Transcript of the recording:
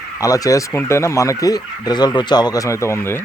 అలా చేసుకుంటేనే మనకి రిజల్ట్ వచ్చే అవకాశం అయితే ఉంది.